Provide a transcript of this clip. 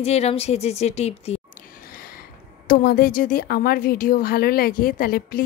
যে এরম সেজেছে টিপ দিয়ে। তোমাদের যদি আমার ভিডিও ভালো লাগে তাহলে প্লিজ।